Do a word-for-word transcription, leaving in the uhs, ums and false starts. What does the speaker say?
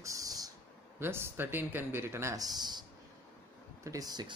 Yes, thirteen can be written as thirty-six.